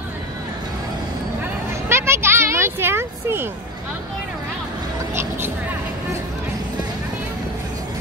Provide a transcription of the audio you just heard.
Bye bye, guys. More dancing. I'm going around. Okay.